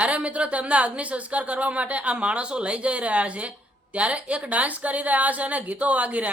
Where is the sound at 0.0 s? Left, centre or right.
Right.